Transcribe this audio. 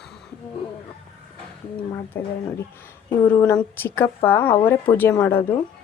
ಮಾಡ್ತಾಯಿದ್ದಾರೆ ನೋಡಿ. ಇವರು ನಮ್ಮ ಚಿಕ್ಕಪ್ಪ, ಅವರೇ ಪೂಜೆ ಮಾಡೋದು.